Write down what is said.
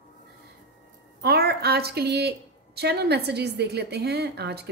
और आज के लिए चैनल मैसेजेस देख लेते हैं। आज के।